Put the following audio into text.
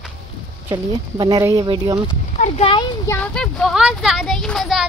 चलिए बने रहिए वीडियो में। और गाइस यहाँ पे बहुत ज़्यादा ही मज़ा।